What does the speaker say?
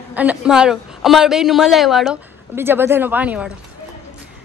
અને મારો, અમારો બેયનું મલાઈ વાળો, બીજા બધાનો પાણી વાળો.